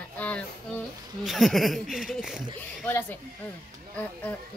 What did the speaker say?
Ah. Hola, sí.